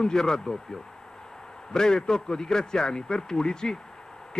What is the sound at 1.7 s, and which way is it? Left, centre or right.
A man's voice, centre.